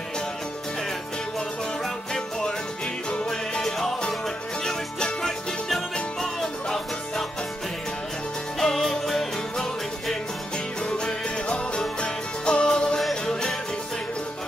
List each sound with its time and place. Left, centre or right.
3.1 s music: centre
3.6 s music: centre
8.5 s music: centre
11.4 s music: left